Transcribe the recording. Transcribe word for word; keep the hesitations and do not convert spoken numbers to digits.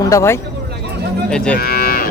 কোনটা ভাই? এই যে।